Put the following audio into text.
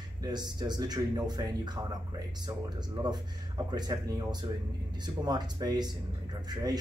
There's literally no fan you can't upgrade. So there's a lot of upgrades happening also in the supermarket space, in refrigeration.